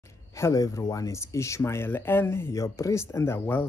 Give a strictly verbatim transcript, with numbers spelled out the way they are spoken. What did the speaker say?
Hello everyone, it's Ishmael N, your priest and the well.